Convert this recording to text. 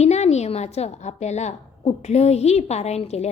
बिना नियमाचं आपल्याला कुठलंही पारायण केल्या.